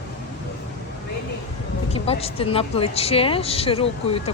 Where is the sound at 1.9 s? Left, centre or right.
Centre.